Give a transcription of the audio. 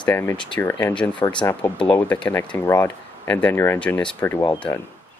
Damage to your engine, for example, blow the connecting rod, and then your engine is pretty well done.